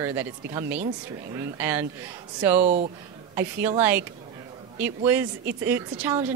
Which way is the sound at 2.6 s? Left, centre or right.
Centre.